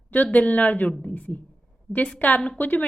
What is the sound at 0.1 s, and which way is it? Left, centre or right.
A woman's voice, left.